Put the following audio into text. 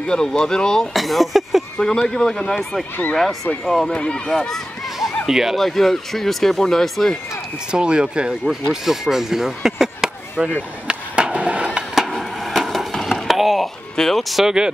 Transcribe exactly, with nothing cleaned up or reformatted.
You gotta love it all, you know? It's like I might give it like a nice like caress, like, oh man, you're the best. You got it. Like, you know, treat your skateboard nicely. It's totally okay. Like we're, we're still friends, you know? Right here. Oh, dude, that looks so good.